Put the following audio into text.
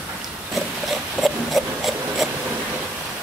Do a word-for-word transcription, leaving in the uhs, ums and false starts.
(no speech)